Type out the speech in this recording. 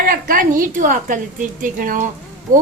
வாழைக்காய் நீட்டு வாக்கல் திட்டிக்கணும்.